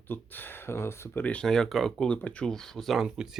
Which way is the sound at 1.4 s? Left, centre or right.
Centre.